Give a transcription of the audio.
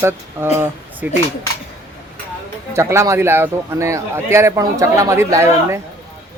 City ચકલામાંથી લાવ્યો હતો અને અત્યારે પણ હું ચકલામાંથી જ લાવ્યો એમને.